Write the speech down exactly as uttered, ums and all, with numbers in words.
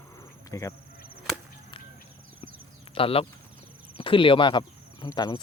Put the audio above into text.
นี่ครับ ตัดแล้ว ขึ้นเร็วมากครับตัดลง